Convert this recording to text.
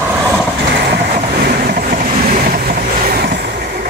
(no speech)